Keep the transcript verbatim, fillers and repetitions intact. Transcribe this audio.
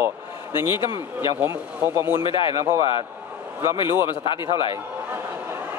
อย่างนี้ก็อย่างผมคงประมูลไม่ได้นะเพราะว่า เราไม่รู้ว่ามันสตาร์ทที่เท่าไหร่